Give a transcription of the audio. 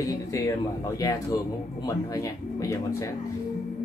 Thì mà loại da thường của mình thôi nha. Bây giờ mình sẽ.